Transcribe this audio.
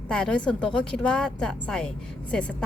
แต่โดยส่วนตัวก็คิดว่าจะใส่เศษส